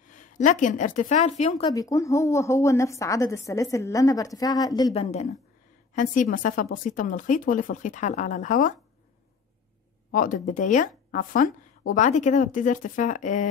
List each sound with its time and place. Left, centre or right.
0.0 s a woman's voice: left
1.6 s a woman's voice: centre; by 8.7 s left
10.1 s speech: left